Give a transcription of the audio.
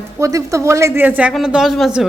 প্রদীপ তো বলে দিয়েছে এখনো 10 বছর।